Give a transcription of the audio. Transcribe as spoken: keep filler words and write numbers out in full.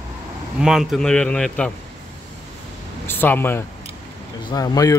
Манты, наверное, это самое, не знаю, мое.